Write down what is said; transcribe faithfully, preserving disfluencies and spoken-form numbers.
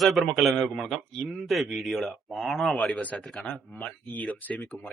விவசாய பெருமக்கள் அனைவருக்கும் வணக்கம். இந்த வீடியோல மானாவாரி விவசாயத்திற்கான மண் ஈரம் சேமிக்கும் முறை.